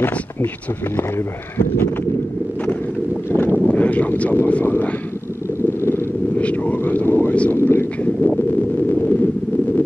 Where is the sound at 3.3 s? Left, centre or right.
Centre.